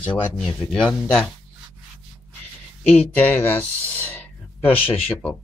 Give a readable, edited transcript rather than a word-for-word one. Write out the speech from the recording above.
Ładnie wygląda. I teraz proszę się.